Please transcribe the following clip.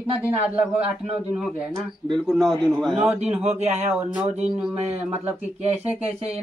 कितना दिन, आज लगभग 8-9 दिन हो गया है ना? बिल्कुल 9 दिन हुआ है। 9 दिन हो गया है। और 9 दिन में मतलब कि कैसे कैसे।